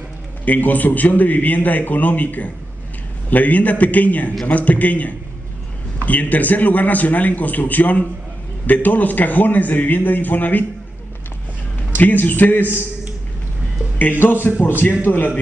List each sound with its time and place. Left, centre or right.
0.5 s a man's voice: left
12.0 s a man's voice: left
14.1 s a man's voice: left